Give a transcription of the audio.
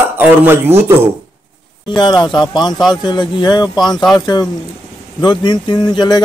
और मजबूत हो। नहीं आ रहा साहब, 5 साल से लगी है और 5 साल से 2 दिन 3 दिन चलेगा।